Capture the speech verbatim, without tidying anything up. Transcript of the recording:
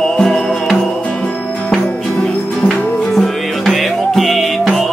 強でもきっと。